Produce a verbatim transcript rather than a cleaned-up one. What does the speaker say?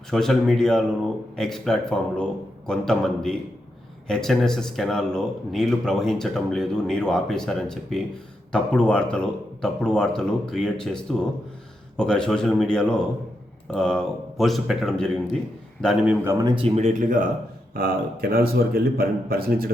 Social మీడియాలోను X ప్లాట్ఫామ్లో కొంతమంది HNSS కెనాల్లో నీళ్లు ప్రవహించటం లేదు, నీరు ఆపేశారని చెప్పి తప్పుడు వార్తలు తప్పుడు వార్తలు క్రియేట్ చేస్తూ ఒక సోషల్ మీడియాలో ఆ, పోస్ట్ పెట్టడం జరిగింది. దాన్ని మేము గమనించి ఇమీడియట్లీగా కెనాల్స్ వరకు వెళ్ళి పరి పరిశీలించడం.